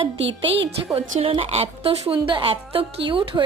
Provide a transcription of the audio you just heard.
দিতেই ইচ্ছা করছিল না, এত সুন্দর এত কিউট হয়ে।